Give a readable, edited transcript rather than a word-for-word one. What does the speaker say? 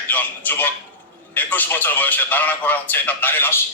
একজন যুবক 21 বছর বয়সে, ধারণা করা হচ্ছে এটা তারই লাশ।